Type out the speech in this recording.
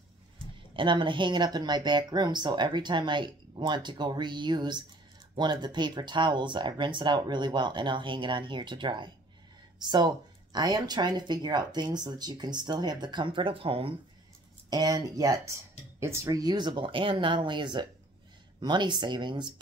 And I'm going to hang it up in my back room, so every time I want to go reuse one of the paper towels, I rinse it out really well and I'll hang it on here to dry. So I am trying to figure out things so that you can still have the comfort of home and yet it's reusable. And not only is it money savings,